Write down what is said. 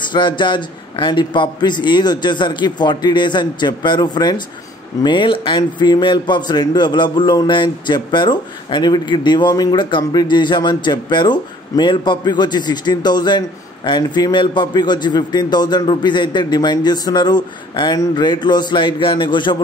Extra charge. And ఈ puppies age వచ్చేసరికి 40 days అని చెప్పారు friends. Male and female pups రెండు అవైలబుల్లో ఉన్నాయని చెప్పారు. అండ్ వీటికి డివార్మింగ్ కూడా కంప్లీట్ చేశామని చెప్పారు. మేల్ పప్పీకి వచ్చి 16,000 అండ్ ఫీమేల్ పప్పీకి వచ్చి 15,000 రూపీస్ అయితే డిమాండ్ చేస్తున్నారు. అండ్ రేట్లో స్లైట్గా నెగోషియబుల్.